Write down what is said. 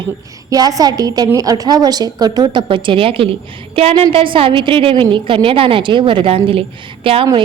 यासाठी त्यांनी 18 वर्षे कठोर तपश्चर्या केली. त्यानंतर सावित्री देवींनी कन्यादानाचे वरदान दिले. त्यामुळे.